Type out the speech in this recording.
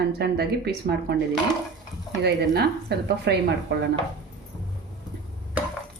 ಸಣ್ಣ ಸಣ್ಣದಾಗಿ ಪೀಸ್ ಮಾಡ್ಕೊಂಡಿದ್ದೀನಿ. ಈಗ ಇದನ್ನು ಸ್ವಲ್ಪ ಫ್ರೈ ಮಾಡ್ಕೊಳ್ಳೋಣ.